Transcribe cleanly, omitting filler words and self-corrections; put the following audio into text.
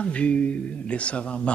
Vu les savants.